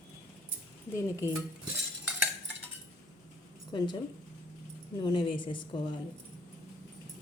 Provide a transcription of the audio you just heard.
దీనికి కొంచెం నూనె వేసేసుకోవాలి.